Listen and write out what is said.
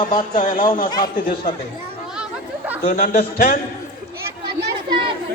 বাচ্চা এলাও না ছাত্রীদের সাথে। Do you understand?